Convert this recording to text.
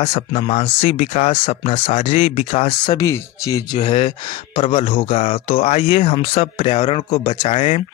अपना मानसिक विकास, अपना शारीरिक विकास, सभी चीज़ जो है प्रबल होगा। तो आइए हम सब पर्यावरण को बचाएं।